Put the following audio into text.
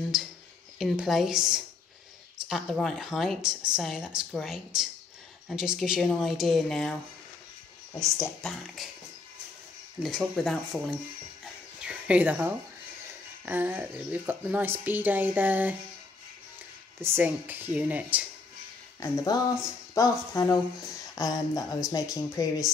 And in place, it's at the right height, so that's great. And just gives you an idea now. I step back a little without falling through the hole. We've got the nice bidet there, the sink unit, and the bath panel that I was making previously.